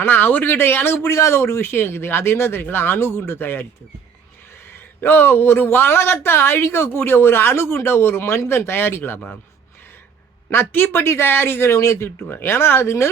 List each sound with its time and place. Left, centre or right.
0.0 s a man's voice: left
4.7 s a man's voice: left
10.5 s a man's voice: left